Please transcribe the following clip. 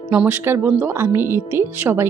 নমস্কার বন্ধু, আমি ইতি, সবাই।